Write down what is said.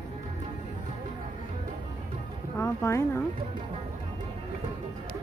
आप आए ना।